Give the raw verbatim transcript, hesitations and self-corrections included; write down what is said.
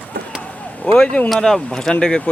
ওই যে ওনারা ভাসানটেকে।